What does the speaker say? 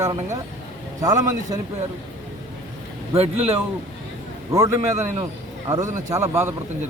కారణంగా చాలామంది చనిపోయారు, బెడ్లు లేవు, రోడ్ల మీద నేను ఆ రోజున చాలా బాధపడతాం జరిగింది.